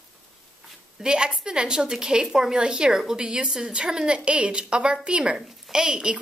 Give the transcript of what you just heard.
The exponential decay formula here will be used to determine the age of our femur. A